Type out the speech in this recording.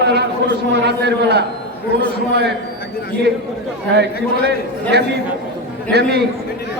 কোনো সময় রাতের বেলা, কোনো সময় কি বলে গেমিং।